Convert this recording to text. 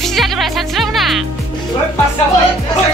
खुसि जादोंब्रा सानसुरामोना।